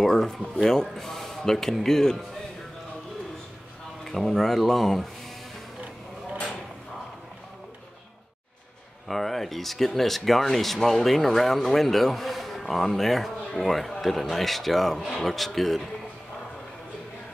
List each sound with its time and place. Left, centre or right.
0.0 s speech: centre
4.0 s speech: centre
9.0 s speech: centre